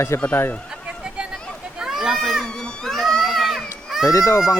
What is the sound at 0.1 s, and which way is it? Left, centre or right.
Speech, left.